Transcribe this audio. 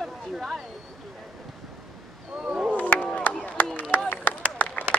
Trying.